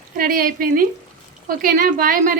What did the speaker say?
Ready అయిపోయింది. ఓకేనా, bye మరి.